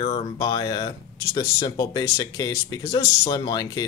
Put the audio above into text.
And buy just a simple basic case, because those slimline cases.